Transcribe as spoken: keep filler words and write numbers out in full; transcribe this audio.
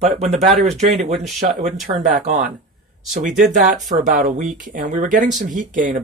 But when the battery was drained, it wouldn't shut, it wouldn't turn back on. So we did that for about a week, and we were getting some heat gain.